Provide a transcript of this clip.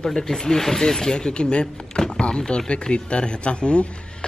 Product इसलिए purchase किया क्योंकि मैं आमतौर पे ख़रीदता रहता हूँ।